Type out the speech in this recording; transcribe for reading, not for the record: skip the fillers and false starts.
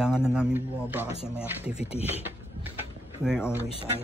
Kailangan na namin bumaba kasi may activity. We're always.